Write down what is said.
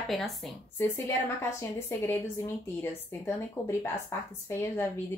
Apenas sim. Cecília era uma caixinha de segredos e mentiras, tentando encobrir as partes feias da vida.